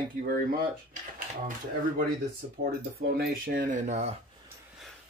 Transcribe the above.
Thank you very much to everybody that supported the Flow Nation and.